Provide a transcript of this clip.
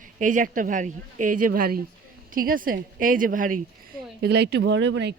এই যে একটা ভারী, এই যে ভারী, ঠিক আছে, এই যে ভারী, এগুলো একটু বড় হবে না।